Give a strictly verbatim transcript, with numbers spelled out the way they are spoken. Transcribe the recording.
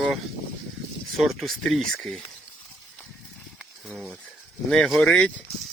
Сорт Устрійський. От. Не горить.